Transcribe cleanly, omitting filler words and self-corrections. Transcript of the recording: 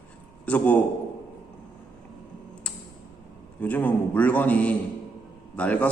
그래서 뭐 요즘은 뭐 물건이 낡아서.